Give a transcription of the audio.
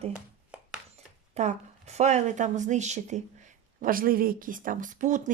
Так, файли там знищити, важливі якісь там спутники.